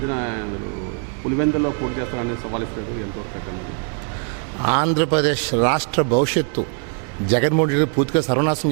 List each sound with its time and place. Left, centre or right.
0.1 s speech: right
4.6 s a man's voice: centre